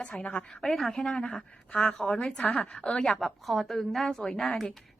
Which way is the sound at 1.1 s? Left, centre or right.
Left.